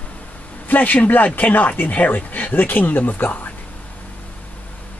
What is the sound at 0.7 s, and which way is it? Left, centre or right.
Speech, left.